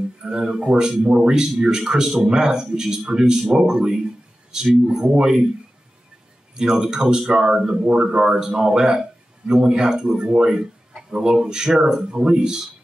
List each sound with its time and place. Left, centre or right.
0.2 s a man's voice: centre
6.5 s a man's voice: centre